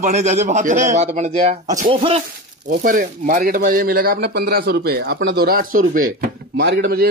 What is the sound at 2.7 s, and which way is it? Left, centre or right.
Speech, right.